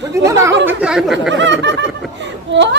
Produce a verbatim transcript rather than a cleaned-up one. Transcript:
বলছি না, আমার বলছি আমি। ও।